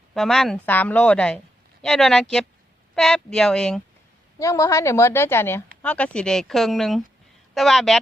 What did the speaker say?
ประมาณ 3 โลได้ ยายโดนัทเก็บแป๊บเดียวเอง ยังบ่ทันได้หมดเด้อจ้ะเนี่ย เฮาก็สิได้ครึ่งหนึ่ง แต่ว่าแบต